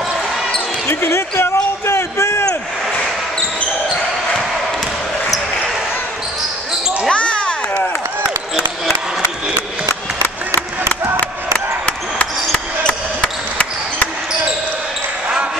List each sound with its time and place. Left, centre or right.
0.8 s speech: left
2.0 s basketball bounce: left
7.1 s basketball bounce: left
12.8 s a sound: left